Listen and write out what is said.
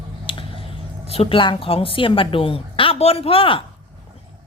ชุดลางของเซียนบันดุงอ้าวบนพ่อ